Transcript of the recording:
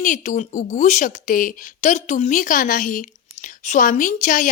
जमिनीतून उगवू शकते, तर तुम्ही का नाही? स्वामींच्या.